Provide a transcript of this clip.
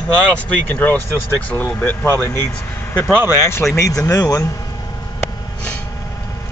The idle speed control still sticks a little bit. It probably actually needs a new one.